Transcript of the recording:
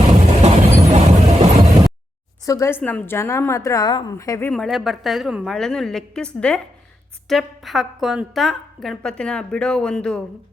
So guys, ನಮ್ಮ ಜನ ಮಾತ್ರ ಹೆವಿ ಮಳೆ ಬರ್ತಾಯಿದ್ರು ಮಳೆನೂ ಲೆಕ್ಕಿಸದೆ ಸ್ಟೆಪ್ ಹಾಕ್ಕೊಂತ ಗಣಪತಿನ ಬಿಡೋ ಒಂದು.